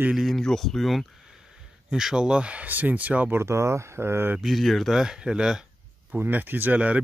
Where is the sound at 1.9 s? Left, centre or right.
Centre.